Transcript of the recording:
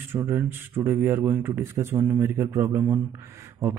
Students, today we are going to discuss one numerical problem on